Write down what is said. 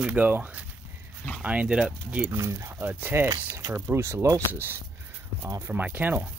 Ago, I ended up getting a test for brucellosis for my kennel.